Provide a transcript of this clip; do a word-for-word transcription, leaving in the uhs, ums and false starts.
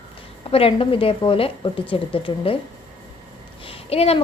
അപ്പോൾ രണ്ടും ഇതേപോലെ ഒട്ടിച്ചെടുത്തിട്ടുണ്ട്. ഇനി നമുക്ക്.